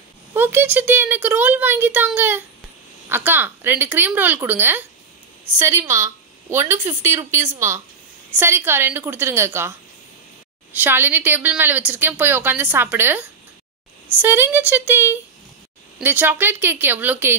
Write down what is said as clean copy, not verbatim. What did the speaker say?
Okay சித்தி, எனக்கு role வாங்கி தாங்க. அக்கா 2 க்ரீம் ரோல் கொடுங்க. சரிம்மா, ஒன்று 50 ருபீஸ்மா. சரிக்கா, 2 கொடுத்துருங்கக்கா. ஷாலினி டேபிள் மேலே வச்சிருக்கேன், போய் உக்காந்து சாப்பிடு. சரிங்க சித்தி. இந்த சாக்லேட் கேக் எவ்வளோ கேஜி?